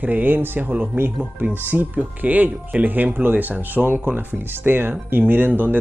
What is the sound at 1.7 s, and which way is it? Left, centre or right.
Speech, right.